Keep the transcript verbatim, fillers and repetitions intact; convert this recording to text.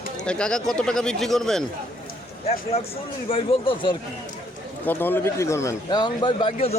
এ কাকা, কত টাকা বিক্রি করবেন? এক লাখ চল্লিশ ভাই বলতো আর কি। কত হলে বিক্রি করবেন? এখন ভাই ভাগ্য।